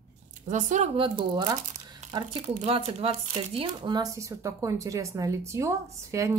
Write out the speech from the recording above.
За 42 доллара, артикул 2021, у нас есть вот такое интересное литье с фианитом.